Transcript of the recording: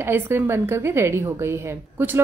Ice cream बन करके ready हो गई है। कुछ लोग।